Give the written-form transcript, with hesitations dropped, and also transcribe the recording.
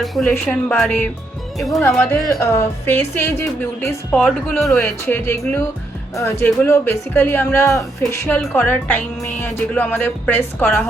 Circulation বাড়ে এবং আমাদের ফেসে যে বিউটি স্পটগুলো রয়েছে, যেগুলো বেসিক্যালি আমরা ফেশিয়াল করার টাইমে যেগুলো আমাদের প্রেস করা।